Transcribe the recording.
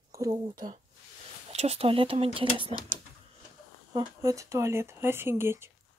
Круто. А что с туалетом, интересно? О, это туалет. Офигеть.